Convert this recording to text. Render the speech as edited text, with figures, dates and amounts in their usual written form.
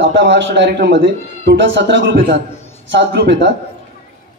आपल्या Maharashtra डायरेक्टरमध्ये total 17 group येतात, 7 group येतात.